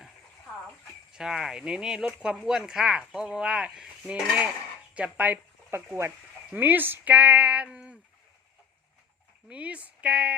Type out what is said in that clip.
ผอม ใช่เนเน่ลดความอ้วนค่ะ เพราะว่าเนเน่จะไปประกวดมิสแกรนด์ มิสแก